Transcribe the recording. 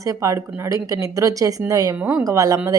సేపు ఆడుకున్నాడు. ఇంకా నిద్ర వచ్చేసిందో ఏమో, ఇంకా వాళ్ళ అమ్మ.